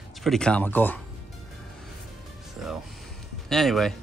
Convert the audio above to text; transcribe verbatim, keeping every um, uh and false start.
It's pretty comical. So anyway.